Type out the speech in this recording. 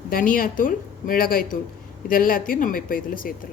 தனியாத்தூள், மிளகாய்த்தூள், இது எல்லாத்தையும் நம்ம இப்போ இதில் சேர்த்துடலாம்.